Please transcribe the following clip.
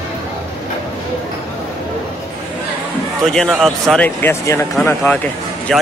तो जो ना अब सारे गेस्ट जो ना खाना खा के जा।